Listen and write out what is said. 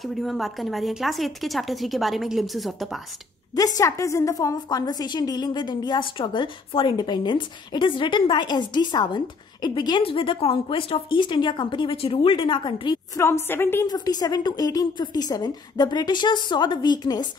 Video में हम बात करने वाले हैं class 8 के chapter 3 के बारे में, Glimpses of the Past. This chapter is in the form of conversation dealing with India's struggle for independence. It is written by S.D. Sawant. It begins with the conquest of East India Company, which ruled in our country from 1757 to 1857. The Britishers saw the weakness